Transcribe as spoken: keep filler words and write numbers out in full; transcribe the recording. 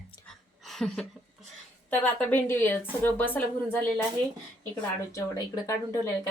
तर आता भेंडी सगळं बसायला भरून झालेलं आहे. इकडं आडूच्या वडा इकडे काढून ठेवलेलं आहे.